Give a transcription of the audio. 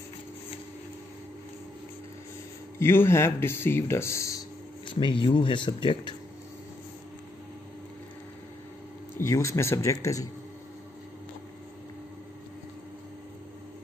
You have deceived us, इसमें U है subject, you इसमें सब्जेक्ट है जी।